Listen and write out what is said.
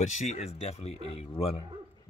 But she is definitely a runner.